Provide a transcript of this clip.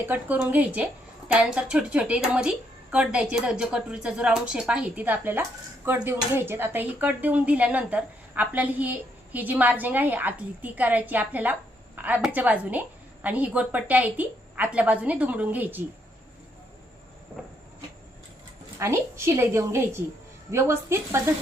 Cut करून घ्यायचे. त्यानंतर छोटे छोटे इथं मध्ये कट द्यायचे. जो कटोरीचा जो राऊंड शेप आहे तिथं आपल्याला कट देऊन घ्यायचे. आता ही कट देऊन दिल्यानंतर आपल्याला ही ही जी मार्जिंग आहे आतली ती करायची आपल्याला बाहेरच्या बाजूने आणि ही गोटपट्टी आहे ती आतल्या बाजूने दुमडून घ्यायची आणि शिलाई देऊन घ्यायची व्यवस्थित पद्धती.